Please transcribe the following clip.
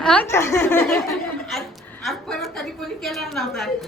अच्छा. आज परत कधी कोणी केला नव्हता.